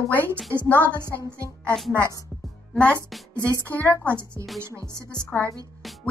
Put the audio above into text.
Weight is not the same thing as mass. Mass is a scalar quantity, which means to describe it,